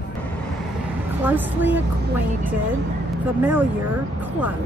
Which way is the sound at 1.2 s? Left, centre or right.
Centre.